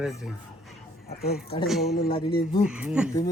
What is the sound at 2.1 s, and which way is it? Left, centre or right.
Speech, centre.